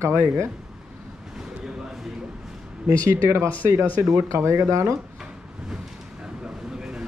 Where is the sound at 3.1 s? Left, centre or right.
Right.